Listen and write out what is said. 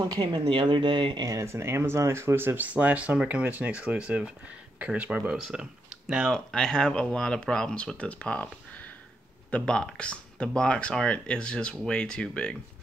One came in the other day, and it's an Amazon exclusive slash summer convention exclusive, Curse Barbossa. Now, I have a lot of problems with this pop. The box art is just way too big.